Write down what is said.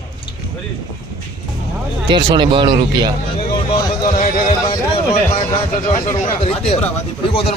1392 રૂપિયા. 51, 52, 55, 60, 61, 68, 68, 69, 70, 71.